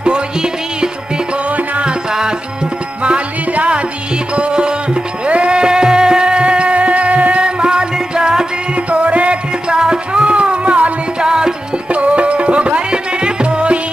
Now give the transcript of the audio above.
कोई भी सुख को ना सासू माल जादी को। ए माल जादी को रे की सासू माल जादी को। घर में कोई।